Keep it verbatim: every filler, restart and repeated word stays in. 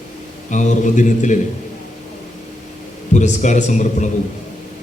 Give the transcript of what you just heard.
ആ ഓർമ്മ ദിനത്തിൽ പുരസ്കാര സമർപ്പണവും.